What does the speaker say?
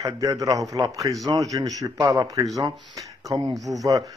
حداد راهو في la prison. Je ne suis pas à la prison comme vous.